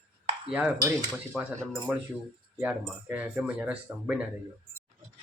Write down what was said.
એ આવે ભરીને પછી પાછા તમને મળશું યાર્ડમાં કે ગમે ત્યાં રસ્તામાં બન્યા રહીજો.